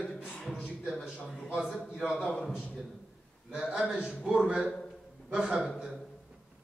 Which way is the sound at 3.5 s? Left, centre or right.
Centre.